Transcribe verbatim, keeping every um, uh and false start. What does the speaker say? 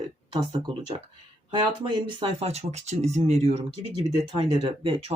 taslak olacak. Hayatıma yeni bir sayfa açmak için izin veriyorum gibi gibi detayları ve